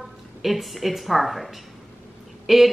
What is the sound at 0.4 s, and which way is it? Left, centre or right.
Speech, centre.